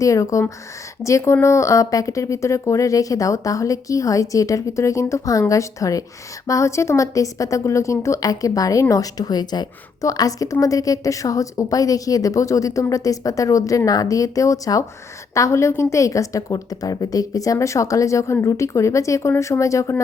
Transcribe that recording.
এরকম যে কোনো প্যাকেটের ভিতরে করে রেখে দাও, তাহলে কি হয় যে এটার ভিতরে কিন্তু ফাঙ্গাস ধরে বা হচ্ছে তোমার তেজপাতাগুলো কিন্তু একেবারেই নষ্ট হয়ে যায়। তো আজকে তোমাদেরকে একটা সহজ উপায় দেখিয়ে দেবো, যদি তোমরা তেজপাতা রোদ্রে না দিয়েতেও চাও তাহলেও কিন্তু এই কাজটা করতে পারবে। দেখবে যে আমরা সকালে যখন রুটি করি বা যে কোনো সময় যখন